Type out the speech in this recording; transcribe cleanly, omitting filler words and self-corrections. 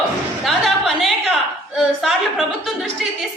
దాదాపు అనేక సార్లు ప్రభుత్వం దృష్టికి.